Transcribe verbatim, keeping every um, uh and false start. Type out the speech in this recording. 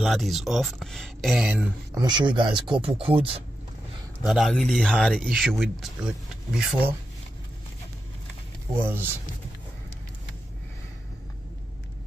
Light is off, and I'm gonna show you guys a couple codes that I really had an issue with, with before. Was.